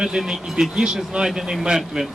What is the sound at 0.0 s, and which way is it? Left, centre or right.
Speech, centre.